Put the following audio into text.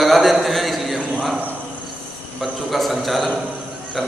लगा देते हैं, इसलिए हम वहाँ बच्चों का संचालन।